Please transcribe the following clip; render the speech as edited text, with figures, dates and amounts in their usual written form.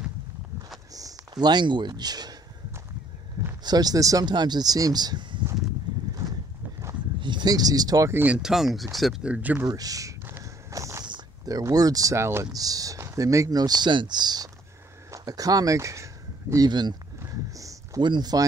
language, such that sometimes it seems he thinks he's talking in tongues, except they're gibberish. They're word salads. They make no sense. A comic, even, wouldn't find